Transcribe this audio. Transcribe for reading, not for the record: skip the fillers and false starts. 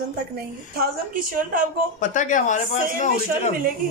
तक नहीं, 1000 की शर्ट आपको पता क्या हमारे पास ना ओरिजिनल मिलेगी।